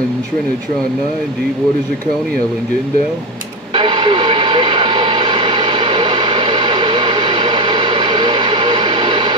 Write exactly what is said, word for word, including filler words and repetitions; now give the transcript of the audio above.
Trinitron nine, Deep Waters of Coney Island, getting down.